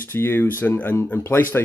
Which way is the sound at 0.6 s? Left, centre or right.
Left.